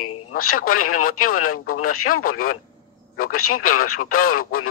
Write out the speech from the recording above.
No sé cuál es el motivo de la impugnación, porque bueno, lo que sí que el resultado lo puede.